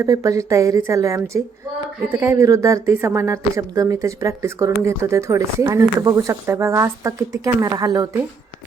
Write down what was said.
पेपरची तयारी चालू आहे आमची. इथं काय विरुद्धार्थी समानार्थी शब्द मी त्याची प्रॅक्टिस करून घेत होते थोडीशी. आणि इथं बघू शकताय बघा, आज तर किती कॅमेरा हलवते.